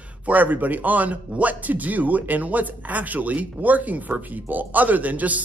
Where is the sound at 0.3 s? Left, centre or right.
Right.